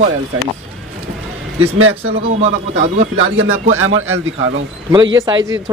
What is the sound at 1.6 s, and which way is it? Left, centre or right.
Speech, right.